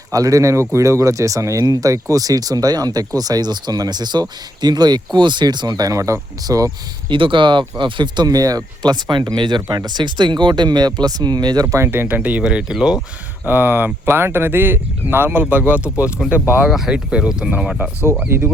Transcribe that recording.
Already నేను ఒక video కూడా చేశాను, ఎంత ఎక్కువ సీడ్స్ ఉంటాయి అంత ఎక్కువ సైజ్ వస్తుంది అనేసి. సో దీంట్లో ఎక్కువ సీడ్స్ ఉంటాయి అనమాట. సో ఇది ఒక fifth plus point, major point. Sixth ఇంకొకటి plus major point ఏంటంటే ఈ వెరైటీలో ప్లాంట్ అనేది నార్మల్ భగవాతో పోల్చుకుంటే బాగా హైట్ పెరుగుతుంది అనమాట. సో ఇది.